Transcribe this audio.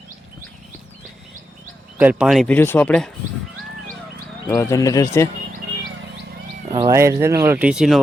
કાલ પાણી પીર્યું છું આપણે. તો જનરેટર છે, આ વાયર છે ને, ઓલો ટીસીનો.